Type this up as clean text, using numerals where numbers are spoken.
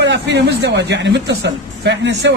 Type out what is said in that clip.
لافينه مزدوج يعني متصل، فاحنا نسوي.